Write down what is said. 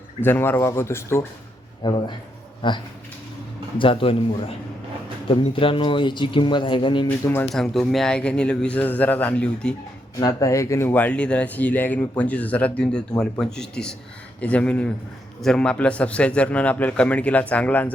जनावर वागत असतो. हे बघा, हा जातो आणि मुरा. तर मित्रांनो, याची किंमत आहे का नाही मी तुम्हाला सांगतो. मी आहे का नाही 20,000त आणली होती आणि आता आहे का नाही वाढली जराशी. हिला आहे का नाही मी 25,000त देऊन देतो तुम्हाला, 25-30 त्याच्या मिनिमम. जर मग आपला सबस्क्रायबरनं आपल्याला कमेंट केला चांगला आणि.